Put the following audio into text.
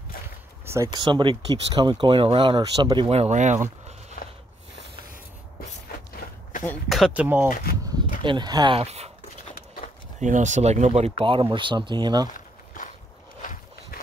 It's like somebody keeps coming, going around, or somebody went around and cut them all in half, you know, so like nobody bought them or something, you know.